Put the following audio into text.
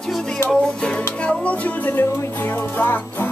To the old year, hello to the new year, rock.